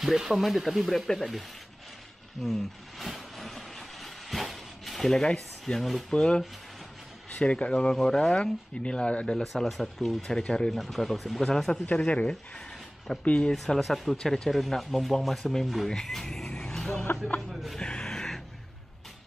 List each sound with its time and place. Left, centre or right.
0.0 s speech: centre
2.4 s vehicle: centre
5.7 s speech: centre
6.1 s speech: centre
9.4 s speech: centre
10.7 s speech: centre
12.0 s speech: left
13.5 s speech: centre
16.4 s vehicle: centre
17.5 s music: centre
17.7 s a sound: centre